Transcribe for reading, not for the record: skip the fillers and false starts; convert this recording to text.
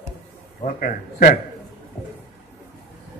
Okay. Sir.